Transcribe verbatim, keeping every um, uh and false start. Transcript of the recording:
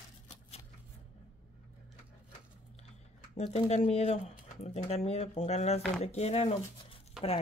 No tengan miedo, no tengan miedo, pónganlas donde quieran o para.